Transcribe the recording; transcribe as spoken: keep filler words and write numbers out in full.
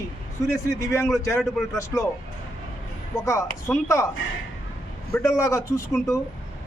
సూర్యశ్రీ దివ్యాంగుల చారిటబుల్ ట్రస్ట్లో ఒక సొంత బిడ్డల్లాగా చూసుకుంటూ.